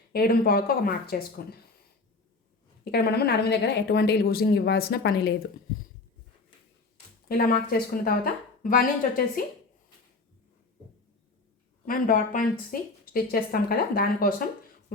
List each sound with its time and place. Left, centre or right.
0.1 s speech: left
2.9 s speech: left
7.3 s speech: left
11.9 s speech: left